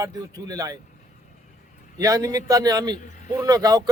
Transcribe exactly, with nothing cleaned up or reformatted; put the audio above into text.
वाढदिवस ठेवलेला आहे. या निमित्ताने आम्ही पूर्ण गाव.